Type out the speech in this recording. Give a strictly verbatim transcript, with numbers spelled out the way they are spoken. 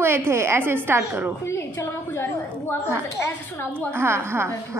हुए थे, ऐसे स्टार्ट करो। खुली, चलो मैं खुजा रही हूँ बुआ को। हाँ। ऐसे सुनाओ बुआ। हाँ हाँ।